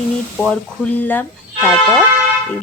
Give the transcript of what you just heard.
Minute পর খুললাম, তারপর।